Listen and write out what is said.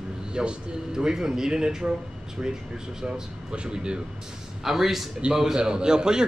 Yo, do we even need an intro? Should we introduce ourselves? What should we do? I'm Reese. You can cut all that out. Yo, put your